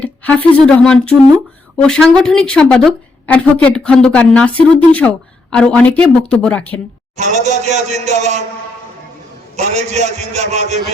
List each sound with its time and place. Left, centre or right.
0.0 s a woman's voice: centre
7.2 s a man's voice: centre
9.6 s a man's voice: centre